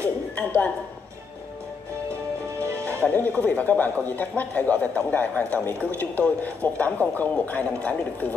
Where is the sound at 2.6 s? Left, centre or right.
Right.